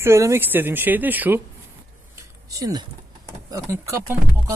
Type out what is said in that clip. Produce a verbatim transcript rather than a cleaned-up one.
Söylemek istediğim şey de şu. Şimdi bakın kapım o kadar.